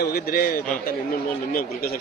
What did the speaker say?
ಹೋಗಿದ್ರೆ ನಿನ್ನೆ ಗ್ಲುಕೋಸ್.